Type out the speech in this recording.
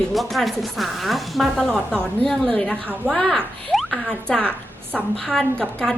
รือว่าการศึกษามาตลอดต่อเนื่องเลยนะคะว่าอาจจะสัมพันธ์กับการ